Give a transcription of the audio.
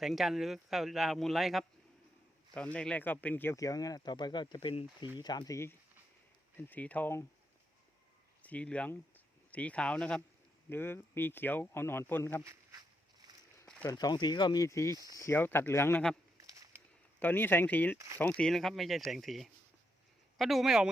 แสงจันทร์หรือข้าวดาวมูนไลท์ครับ ตอนแรกๆก็เป็นเขียวๆอย่างนั้นต่อไปก็จะเป็นสีสามสี เป็นสีทอง สีเหลือง สีขาวนะครับ หรือมีเขียวอ่อนๆปนครับ ส่วนสองสีก็มีสีเขียวตัดเหลืองนะครับ ตอนนี้แสงสีสองสีนะครับ ไม่ใช่แสงสี ก็ดูไม่ออก.